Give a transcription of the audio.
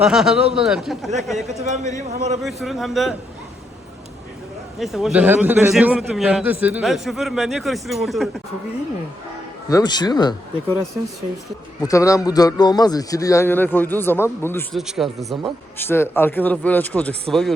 Ne oldu lan erkek? Bir dakika, yakıtı ben vereyim. Hem arabayı sürün hem de... Neyse boş ver. Vereceğimi unuttum ya. Hem de seni mi? Ben şoförüm, ben niye karıştırıyorum ortalığı? Çok iyi değil mi? Ne bu, çivi mi? Dekorasyon şey işte. Muhtemelen bu dörtlü olmaz ya. İkili yan yana koyduğun zaman, bunu da üstüne çıkardığın zaman işte arka taraf böyle açık olacak. Sıva.